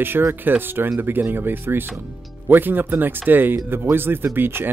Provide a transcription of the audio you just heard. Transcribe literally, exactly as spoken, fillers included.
They share a kiss during the beginning of a threesome. Waking up the next day, the boys leave the beach and